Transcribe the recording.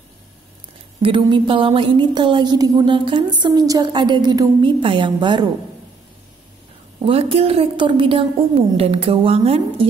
Gedung MIPA lama ini tak lagi digunakan semenjak ada gedung MIPA yang baru. Wakil Rektor Bidang Umum dan Keuangan.